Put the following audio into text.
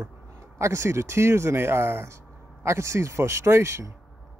I could see the tears in their eyes. I could see the frustration.